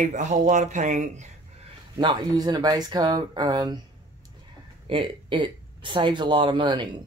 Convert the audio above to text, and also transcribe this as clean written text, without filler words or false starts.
A whole lot of paint not using a base coat. It saves a lot of money.